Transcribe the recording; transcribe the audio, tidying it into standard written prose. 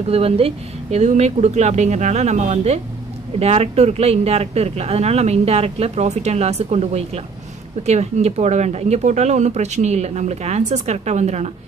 இது வந்து எதுவுமே கொடுக்கல அப்படிங்கிறனால நம்ம வந்து டேரக்ட்டும் இருக்கலாம், இன்டேரக்ட்டும் இருக்கலாம். அதனால நம்ம இன்டேரக்டில் profit and loss கொண்டு போய்க்கலாம். ஓகேவா? இங்கே போட வேண்டாம். இங்கே போட்டாலும் ஒன்றும் பிரச்சனை இல்லை, நம்மளுக்கு ஆன்சர்ஸ் கரெக்டாக வந்துடும்.